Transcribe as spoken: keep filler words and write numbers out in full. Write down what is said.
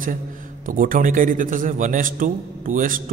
છે. તો ગોઠવણી કઈ રીતે થશે? One s two, two s two.